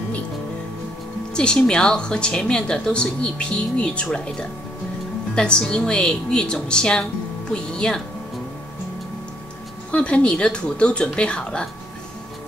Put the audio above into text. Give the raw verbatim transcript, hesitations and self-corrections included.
里。这些苗和前面的都是一批育出来的，但是因为育种箱不一样，花盆里的土都准备好了。